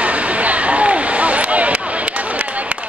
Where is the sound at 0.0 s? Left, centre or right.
Right.